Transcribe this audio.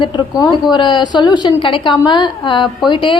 இருக்கும். இதுக்கு ஒரு சொல்யூஷன் கிடைக்காம போயிட்டே.